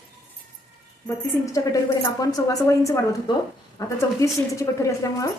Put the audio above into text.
32 इंचच्या कटोरीपर्यंत आपण 1.25 इंच वाढवत होतो. आता 34 इंचची कटोरी असल्यामुळं.